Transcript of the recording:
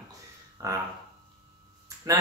Nah.